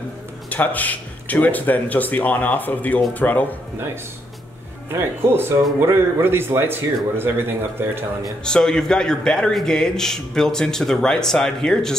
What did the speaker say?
touch to it than just the on-off of the old throttle. Nice. All right, cool. So what are these lights here? What is everything up there telling you? So you've got your battery gauge built into the right side here, just